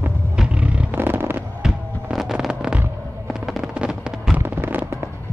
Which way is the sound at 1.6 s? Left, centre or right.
Centre.